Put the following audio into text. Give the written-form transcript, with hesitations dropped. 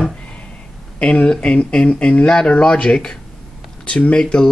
In ladder logic to make the